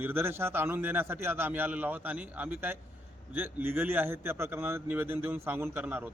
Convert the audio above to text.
निदर्शनात आणून देण्यासाठी आज आम्ही आलेलो आहोत आणि आम्ही काय जे लिगली आहेत त्या प्रकरणात निवेदन देऊन सांगून करणार आहोत.